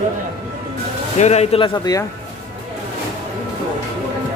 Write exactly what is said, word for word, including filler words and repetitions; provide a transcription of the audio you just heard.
Ya udah itulah satu ya.